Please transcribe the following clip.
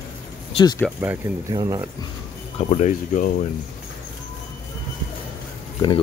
Just got back into town not a couple days ago and gonna go.